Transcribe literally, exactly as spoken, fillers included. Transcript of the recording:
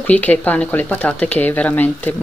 Qui che è pane con le patate, che è veramente